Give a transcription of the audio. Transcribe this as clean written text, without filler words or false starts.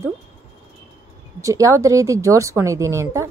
ಯಾವ್ದು ರೀತಿ ಜೋಡಿಸ್ಕೊಂಡಿದ್ದೀನಿ ಅಂತ.